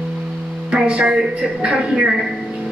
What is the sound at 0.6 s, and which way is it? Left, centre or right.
A woman's voice, centre.